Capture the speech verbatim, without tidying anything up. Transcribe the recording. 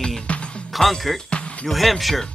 Concord, New Hampshire.